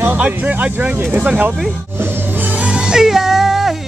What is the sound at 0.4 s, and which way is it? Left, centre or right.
Speech, right.